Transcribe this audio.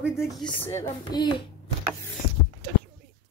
Да ги седам и